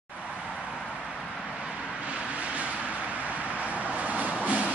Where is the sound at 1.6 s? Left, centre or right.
Right.